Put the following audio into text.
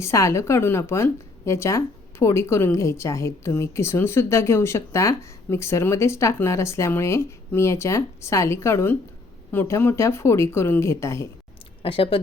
सालं काढून आपण याच्या फोडी करून घ्यायच्या आहेत. तुम्ही किसूनसुद्धा घेऊ शकता. मिक्सरमध्येच टाकणार असल्यामुळे मी याच्या साली काढून मोठ्या मोठ्या फोडी करून घेत आहे. अशा.